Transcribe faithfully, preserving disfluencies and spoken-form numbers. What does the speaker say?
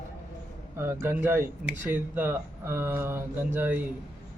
ఆ, గంజాయి నిషేధిత ఆ, గంజాయి.